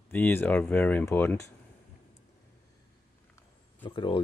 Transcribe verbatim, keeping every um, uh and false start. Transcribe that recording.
These are very important. Look at all